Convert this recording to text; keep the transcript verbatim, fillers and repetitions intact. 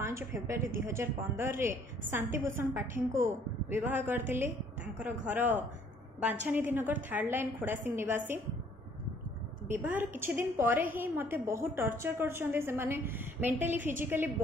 ପାଞ୍ଚ ଫେବୃଆରୀ ଦୁଇ ହଜାର ପନ୍ଦରରେ ଶାନ୍ତିଭୂଷଣ ପାଠୀଙ୍କୁ ବିବାହ କରିଥିଲି। ତାଙ୍କର ଘର ବାଞ୍ଛାନିଧି ନଗର ଥାର୍ଡ଼ ଲାଇନ୍ ଖୋଡ଼ାସିଂ ନିବାସୀ। ବିବାହର କିଛି ଦିନ ପରେ ହିଁ ମୋତେ ବହୁତ ଟର୍ଚର୍ କରୁଛନ୍ତି ସେମାନେ, ମେଣ୍ଟାଲି, ଫିଜିକାଲି।